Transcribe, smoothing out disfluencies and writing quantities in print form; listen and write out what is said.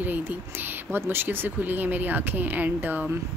रही थी, बहुत मुश्किल से खुली हैं मेरी आँखें। एंड।